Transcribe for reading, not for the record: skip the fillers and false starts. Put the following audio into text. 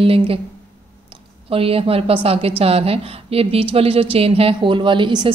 लेंगे और ये हमारे पास आगे 4 हैं। ये बीच वाली जो चेन है होल वाली, इसे